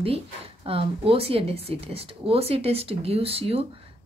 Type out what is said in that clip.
The OC and SC test. OC test gives you